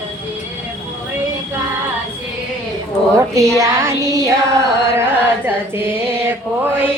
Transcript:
કોઈ ગાશે. કોઠિયાની અરજ જે કોઈ.